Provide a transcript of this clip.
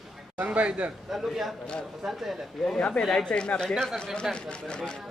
शशांक भाई इधर। यहाँ पे राइट साइड में आपके।